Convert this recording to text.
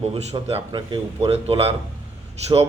ভবিষ্যতে আপনাকে উপরে তোলার। সে।